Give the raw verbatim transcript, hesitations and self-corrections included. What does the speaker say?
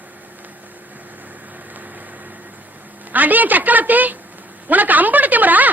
அடியன் சக்களத்தி, உனக்கு அம்புடு திமிரா?